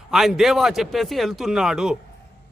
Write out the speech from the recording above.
ఆయన దేవా చెప్పేసి వెళ్తున్నాడు.